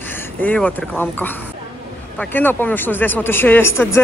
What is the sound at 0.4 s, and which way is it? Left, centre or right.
Speech, centre.